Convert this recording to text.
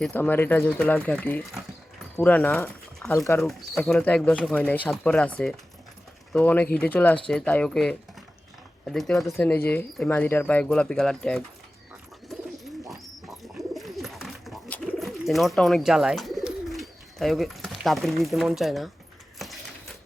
যেহেতু আমার এটা যেহেতু লাল খাকি পুরানা, হালকার এখনও তো এক দশক হয় নাই, 7 পরে আছে, তো অনেক হিটে চলে আসছে, তাই ওকে দেখতে পাচ্ছেন এই যে এই মাদিটার পায়ে গোলাপি কালার ট্যাগ। এই নটটা অনেক জ্বালায়, তাই ওকে তাপড়ি দিতে মন চায় না।